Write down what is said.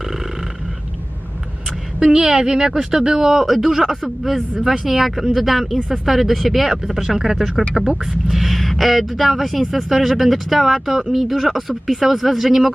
No nie wiem, jakoś to było, dużo osób właśnie jak dodałam Instastory do siebie, zapraszam karateusz.books, dodałam właśnie Instastory, że będę czytała, to mi dużo osób pisało z Was, że nie mogą.